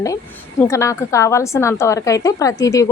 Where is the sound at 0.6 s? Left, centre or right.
Centre.